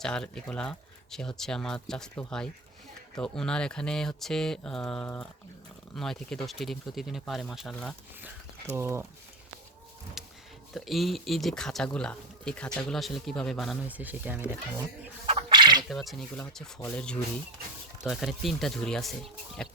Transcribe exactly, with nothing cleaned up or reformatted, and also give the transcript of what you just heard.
চার এগুলা, সে হচ্ছে আমার চাচাতো ভাই। তো ওনার এখানে হচ্ছে নয় থেকে দশটি ডিম প্রতিদিনে পারে মাশাআল্লাহ। তো তো এই এই যে খাঁচাগুলা, এই খাঁচাগুলো আসলে কিভাবে বানানো হয়েছে সেটা আমি দেখাবো। দেখতে পাচ্ছেন এগুলো হচ্ছে ফলের ঝুড়ি। তো এখানে তিনটা ঝুড়ি আছে। এক।